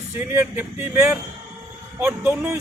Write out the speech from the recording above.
Senior deputy mayor और दोनों।